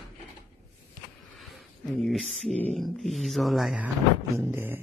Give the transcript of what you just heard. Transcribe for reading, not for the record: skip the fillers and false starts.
And you see, this is all I have in there.